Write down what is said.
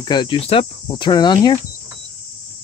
Got it juiced up. We'll turn it on here.